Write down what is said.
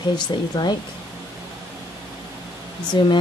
Page that you'd like. Zoom